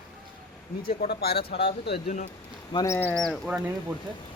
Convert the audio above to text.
নিচে কটা পায়রা ছাড়া আছে, তো এর জন্য মানে ওরা নেমে পড়ছে।